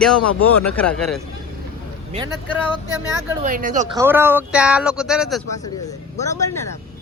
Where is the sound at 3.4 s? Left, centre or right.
Right.